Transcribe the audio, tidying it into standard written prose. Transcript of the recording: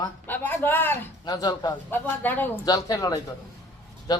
বাবা ধর। না, জল খাও। বাবা ধরো। জল খেয়ে লড়াই করো। জল।